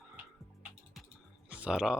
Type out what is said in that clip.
Sara.